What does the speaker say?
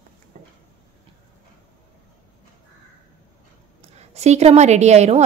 சீக்கிரமாக ரெடி ஆயிரும்.